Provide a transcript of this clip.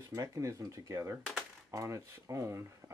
This mechanism together on its own.